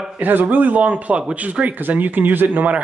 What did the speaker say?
It has a really long plug, which is great because then you can use it no matter